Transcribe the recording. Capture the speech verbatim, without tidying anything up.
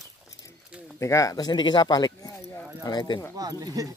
Teka, tas hindi kisapa, lik. Alaitin.